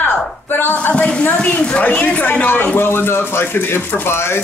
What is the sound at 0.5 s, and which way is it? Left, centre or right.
A woman's voice, left.